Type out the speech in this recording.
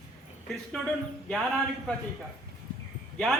కృష్ణుడు జ్ఞానానికి ప్రతీక. జ్ఞాన.